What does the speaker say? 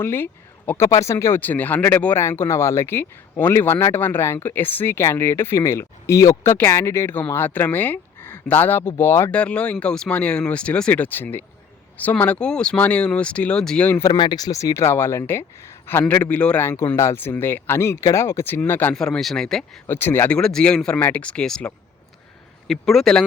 Only ఒక్క పర్సన్కే వచ్చింది. 100 above rank ఉన్న వాళ్ళకి only 101 rank SC candidate female. ఈ ఒక్క క్యాండిడేట్కు మాత్రమే దాదాపు బార్డర్లో ఇంకా ఉస్మానియా యూనివర్సిటీలో సీట్ వచ్చింది. సో మనకు ఉస్మానియా యూనివర్సిటీలో జియో ఇన్ఫర్మాటిక్స్లో సీట్ రావాలంటే 100 బిలో ర్యాంక్ ఉండాల్సిందే అని ఇక్కడ ఒక చిన్న కన్ఫర్మేషన్ అయితే వచ్చింది. అది కూడా జియో ఇన్ఫర్మాటిక్స్ కేసులో. ఇప్పుడు తెలంగాణ.